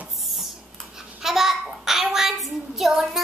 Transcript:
How about I want donuts?